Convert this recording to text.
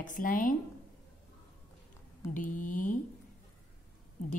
Next line D.